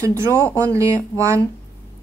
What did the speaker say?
To draw only one.